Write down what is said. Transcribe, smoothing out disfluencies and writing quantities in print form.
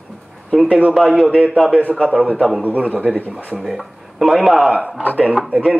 IntegBio Database Catalog で多分ググると出てきますんで、まあ、今時点現